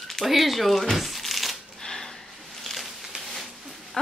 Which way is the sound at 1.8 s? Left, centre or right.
Centre.